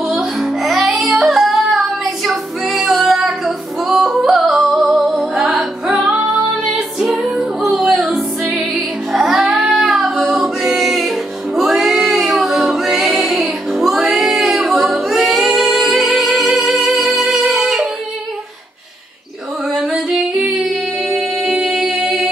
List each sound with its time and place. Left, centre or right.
0.0 s music: centre
7.2 s music: centre
8.0 s music: centre
8.4 s music: centre
19.7 s music: centre